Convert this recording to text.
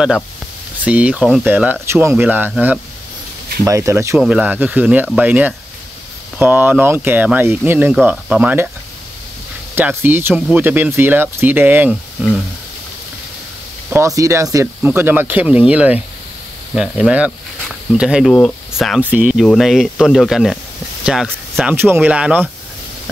ระดับสีของแต่ละช่วงเวลานะครับ ใบแต่ละช่วงเวลาก็คือเนี้ยใบเนี้ย พอน้องแก่มาอีกนิดนึงก็ประมาณเนี้ย จากสีชมพูจะเป็นสีแล้วครับสีแดง พอสีแดงเสร็จมันก็จะมาเข้มอย่างนี้เลย เนี่ยเห็นไหมครับ ผมจะให้ดู3สีอยู่ในต้นเดียวกันเนี่ยจาก3ช่วงเวลาเนาะ